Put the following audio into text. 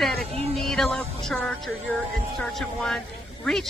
Said if you need a local church or you're in search of one, reach